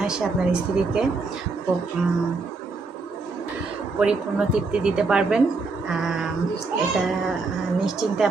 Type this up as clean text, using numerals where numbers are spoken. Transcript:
আপনার স্ত্রীকে খুব পরিপূর্ণ তৃপ্তি দিতে পারবেন। এটা নিশ্চিন্তে।